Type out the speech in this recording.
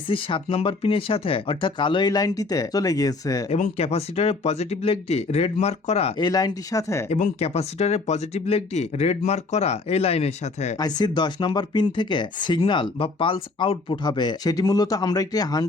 আইসির 7 নম্বর পিনের সাথে অর্থাৎ কালো এই লাইনটিতে চলে গিয়েছে এবং ক্যাপাসিটরের পজিটিভ লেগটি রেড মার্ক করা এই লাইনটির সাথে এবং ক্যাপাসিটরের পজিটিভ লেগটি রেড মার্ক করা এই লাইনের সাথে। আইসির 10 নম্বর পিন থেকে সিগন্যাল বা পালস আউটপুট হবে, সেটি মূলত আমরা একটি